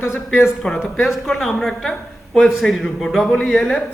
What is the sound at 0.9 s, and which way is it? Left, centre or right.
Speech, centre.